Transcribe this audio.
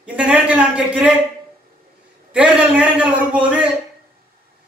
இந்த நேரத்தில் நான் கேட்கிறேன், தேர்தல் நேரங்கள் வரும்போது.